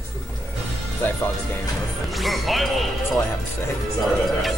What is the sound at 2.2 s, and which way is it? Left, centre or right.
Speech, centre.